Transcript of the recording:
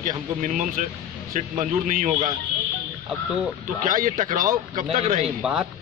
कि हमको मिनिमम से सीट मंजूर नहीं होगा। अब तो क्या ये टकराव कब तक रहेगी? बात।